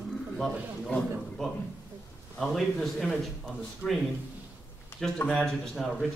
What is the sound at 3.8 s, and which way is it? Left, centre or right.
Speech, left.